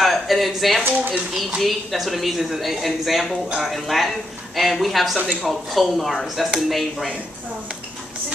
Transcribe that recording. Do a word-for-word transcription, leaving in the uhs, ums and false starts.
Uh, an example is E G. That's what it means, is an, an example uh, in Latin. And we have something called Polnars. That's the name brand. Oh.